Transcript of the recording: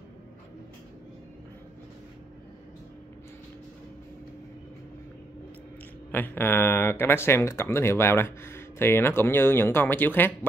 Đây, các bác xem cái cổng tín hiệu vào đây thì nó cũng như những con máy chiếu khác.